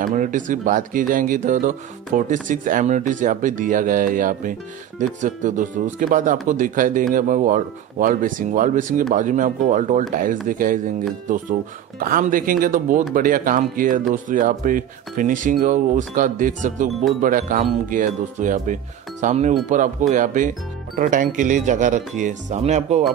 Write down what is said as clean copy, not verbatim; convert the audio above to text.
Amenities की बात की जाएंगी तो 46 एम्यूनिटीज़ यहाँ पे दिया गया है, यहाँ पे देख सकते हो दोस्तों। उसके बाद आपको दिखाई देंगे wall basin. Wall basin के बाजू में आपको wall to wall tiles दिखाई देंगे दोस्तों। काम देखेंगे तो बहुत बढ़िया काम किया है दोस्तों। यहाँ पे फिनिशिंग और उसका देख सकते हो, बहुत बढ़िया काम किया है दोस्तों। यहाँ पे सामने ऊपर आपको यहाँ पे वाटर टैंक के लिए जगह रखी है। सामने आपको।